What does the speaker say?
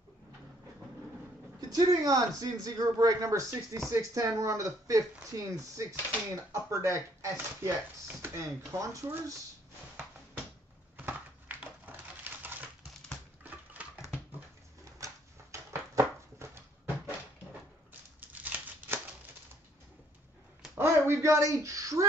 Continuing on, CNC Group Break number 6610. We're on to the 1516 Upper Deck SPX and Contours. All right, we've got a